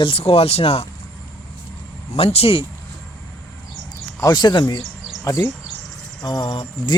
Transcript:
తెలుసుకోవాల్సిన మంచి ఔషధం అది.